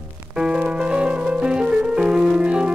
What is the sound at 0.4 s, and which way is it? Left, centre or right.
Music, centre.